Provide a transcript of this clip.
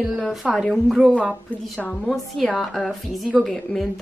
Nel fare un grow up, diciamo, sia fisico che mentale.